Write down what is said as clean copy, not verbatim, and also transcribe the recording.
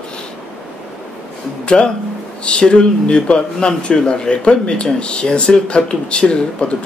སྒྲ་ཕྱི་རོལ་ནུས་པ་རྣམ་གཅོད་ལ། རེག་པ་མེད་ཀྱང་གཞན་སེལ་མཐར་ཐུག་ཕྱིར་བར་དུ།